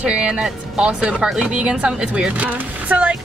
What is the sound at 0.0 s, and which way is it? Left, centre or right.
Speech, right.